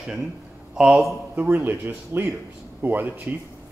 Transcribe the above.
Of the religious leaders, who are the chief